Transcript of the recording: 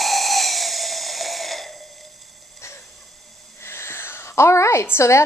All right, so that